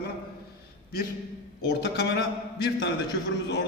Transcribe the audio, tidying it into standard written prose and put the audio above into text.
Bir orta kamera, bir tane de şoförümüzün orada.